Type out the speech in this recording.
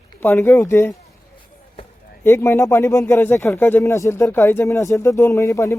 पानगळ होते. एक महिना पाणी बंद करायचं आहे. खडकाळ जमीन असेल तर, काळी जमीन असेल तर 2 महिने पाणी.